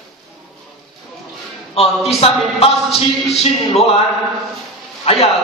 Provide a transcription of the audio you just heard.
哦，第三名87，姓罗兰。哎呀。